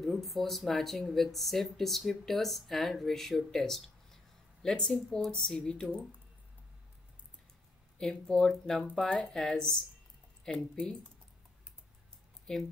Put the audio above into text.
Brute force matching with SIFT descriptors and ratio test. Let's import cv2, import numpy as np,